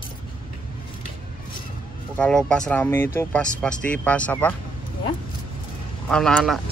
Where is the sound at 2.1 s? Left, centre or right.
Centre.